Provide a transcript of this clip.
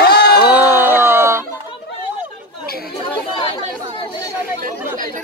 Oh.